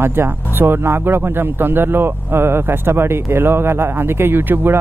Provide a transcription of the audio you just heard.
మధ్య. సో నాకు కూడా కొంచెం తొందరలో కష్టపడి ఎలాగలా, అందుకే యూట్యూబ్ కూడా.